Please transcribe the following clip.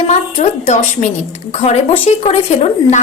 মাত্র 10 মিনিট ঘরে বসেই করে ফেলুন।